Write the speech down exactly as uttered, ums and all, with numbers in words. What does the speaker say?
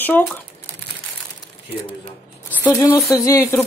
Шок. Первый запах. сто девяносто девять рублей.